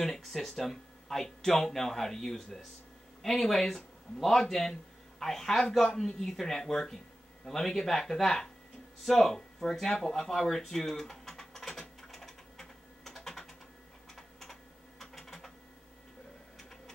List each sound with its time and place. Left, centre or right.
0.0 s speech: centre
9.0 s a sound: centre
14.1 s typing: centre